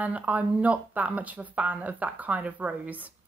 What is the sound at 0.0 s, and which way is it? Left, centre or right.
A woman's voice, right.